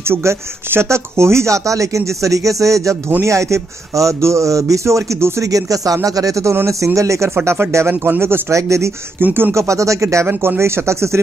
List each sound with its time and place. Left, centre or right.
0.1 s speech: right
6.5 s a man's voice: right
8.0 s a man's voice: right
9.2 s speech: right
9.5 s a man's voice: right